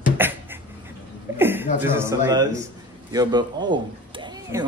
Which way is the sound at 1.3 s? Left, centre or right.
Centre.